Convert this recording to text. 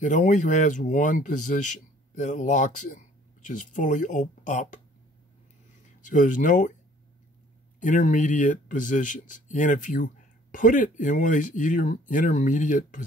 It only has one position that it locks in, which is fully up. So there's no intermediate positions. And if you put it in one of these intermediate